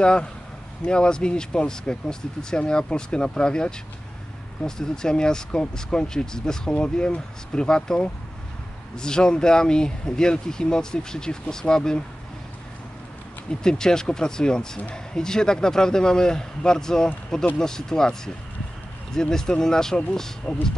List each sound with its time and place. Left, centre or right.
0.0 s speech: centre
13.5 s speech: centre